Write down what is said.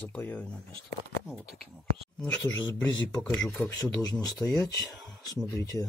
Запаяю на место. Ну, вот таким образом. Ну что же, сблизи покажу, как все должно стоять. Смотрите.